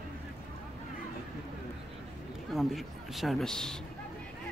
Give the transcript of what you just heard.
Şu an bir serbest.